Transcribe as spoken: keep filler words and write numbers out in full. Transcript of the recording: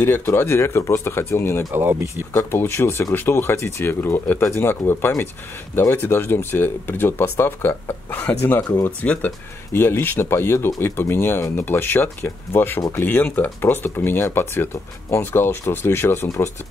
Директору, а директор просто хотел мне на. Как получилось, я говорю, что вы хотите? Я говорю, это одинаковая память, давайте дождемся, придет поставка одинакового цвета, и я лично поеду и поменяю на площадке вашего клиента, просто поменяю по цвету. Он сказал, что в следующий раз он просто